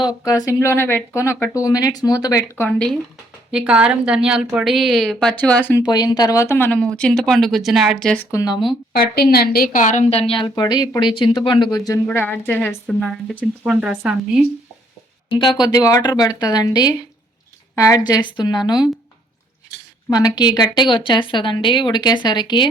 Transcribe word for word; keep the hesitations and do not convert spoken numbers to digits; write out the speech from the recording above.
ఒక్క సిమ్లోనే పెట్టుకొని ఒక టూ మినిట్స్ మూత పెట్టుకోండి. ఈ కారం ధనియాల పొడి పచ్చివాసన పోయిన తర్వాత మనము చింతపండు గుజ్జుని యాడ్ చేసుకుందాము. పట్టిందండి కారం ధనియాల పొడి. ఇప్పుడు ఈ చింతపండు గుజ్జును కూడా యాడ్ చేసేస్తున్నానండి, చింతపండు రసాన్ని. ఇంకా కొద్ది వాటర్ పడుతుందండి, యాడ్ చేస్తున్నాను. మనకి గట్టిగా వచ్చేస్తుందండి ఉడికేసరికి.